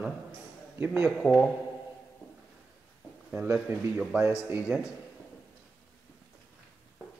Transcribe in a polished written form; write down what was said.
Give me a call and let me be your buyer's agent.